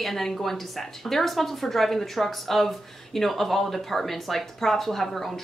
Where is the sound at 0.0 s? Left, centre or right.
Centre.